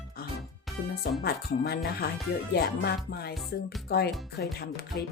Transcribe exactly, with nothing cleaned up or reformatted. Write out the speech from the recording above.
คุณสมบัติของมันนะคะ เยอะแยะมากมาย ซึ่งพี่ก้อยเคยทำคลิป